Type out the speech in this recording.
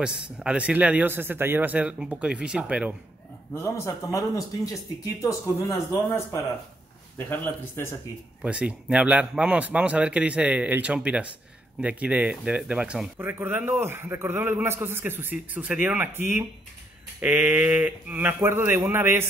Pues a decirle adiós a este taller va a ser un poco difícil, pero... Nos vamos a tomar unos pinches tiquitos con unas donas para dejar la tristeza aquí. Pues sí, ni hablar. Vamos a ver qué dice el Chompiras de aquí de Baxón. Pues recordando algunas cosas que sucedieron aquí. Me acuerdo de una vez.